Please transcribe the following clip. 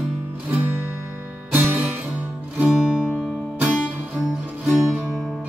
(no speech)